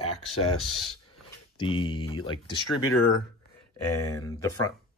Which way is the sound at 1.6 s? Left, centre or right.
Centre.